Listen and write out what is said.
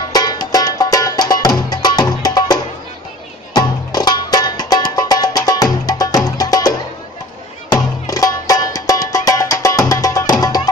(no speech)